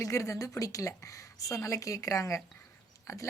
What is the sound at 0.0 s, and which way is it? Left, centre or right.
A woman's voice, left.